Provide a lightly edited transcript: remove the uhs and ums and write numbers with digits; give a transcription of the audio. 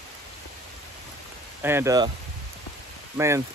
And man,